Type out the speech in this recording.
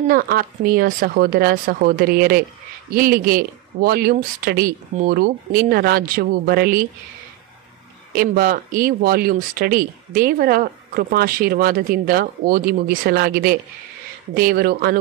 ನನ್ನ ಆತ್ಮೀಯ ಸಹೋದರ ಸಹೋದರಿಯರೇ, ಇಲ್ಲಿಗೆ ವಾಲ್ಯೂಮ್ ಸ್ಟಡಿ 3 ನಿನ್ನ ರಾಜ್ಯವು ಬರಲಿ ಎಂಬ ಈ ವಾಲ್ಯೂಮ್ ಸ್ಟಡಿ ದೇವರ ಕೃಪಾಶೀರ್ವಾದದಿಂದ ಓದಿ ಮುಗಿಸಲಾಗಿದೆ. ದೇವರು.